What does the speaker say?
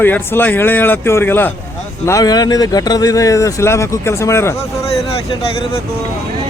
ಎರಡ್ ಸಲ ಹೇಳೇ ಹೇಳತ್ತೀವಿ ಅವ್ರಿಗೆಲ್ಲ. ನಾವ್ ಹೇಳೋದು ಗಟ್ರದ ಇದು ಸ್ಲ್ಯಾಬ್ ಹಾಕೋ ಕೆಲಸ ಮಾಡ್ಯಾರ. ಸರ್, ಏನೋ ಆಕ್ಸಿಡೆಂಟ್ ಆಗಿರ್ಬೇಕು.